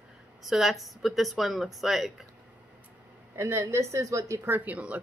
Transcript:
So that's what this one looks like. And then this is what the perfume looks